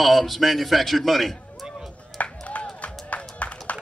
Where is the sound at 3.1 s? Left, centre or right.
Left.